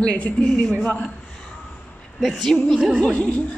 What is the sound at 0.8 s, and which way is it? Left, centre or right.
Speech, left.